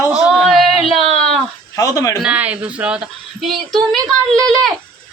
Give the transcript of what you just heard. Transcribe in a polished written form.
होता का? ओयला. हा होता मॅडम. नाही, दुसरा होता. तुम्ही काढलेले.